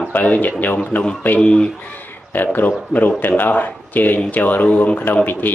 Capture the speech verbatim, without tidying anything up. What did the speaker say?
ពៅ ញាតិញោមភ្នំពេញ គ្រប់រូបទាំងអស់ ជើញចូលរួមក្នុងពិធី។